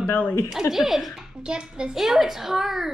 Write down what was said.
Belly. I did. Get this. Ew, it's hard.